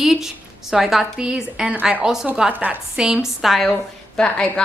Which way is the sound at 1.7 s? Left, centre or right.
Centre.